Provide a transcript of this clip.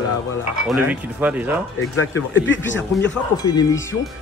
Voilà. On ne vit qu'une fois déjà. Exactement. Et puis, c'est la première fois qu'on fait une émission.